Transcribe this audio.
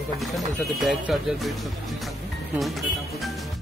Condition, এর সাথে bag, charger, belt সব কিছু থাকবে। এটার দাম পড়বে।